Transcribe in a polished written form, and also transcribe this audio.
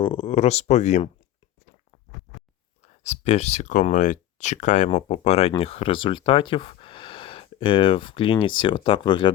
Розповім. З персиком чекаємо попередніх результатів. В клініці отак виглядає.